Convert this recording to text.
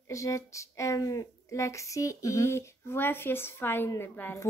Rzecz lekcji i WF jest fajny bardzo.